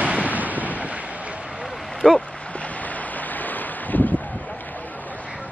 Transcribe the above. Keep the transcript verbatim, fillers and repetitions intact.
Oh.